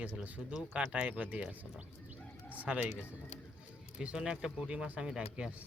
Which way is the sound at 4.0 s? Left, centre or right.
Centre.